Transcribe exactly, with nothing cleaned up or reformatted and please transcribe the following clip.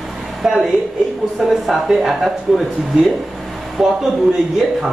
তাহলে এই কোশ্চেনের সাথে অ্যাটাচ করেছি যে কত দূরে গিয়ে থামবে।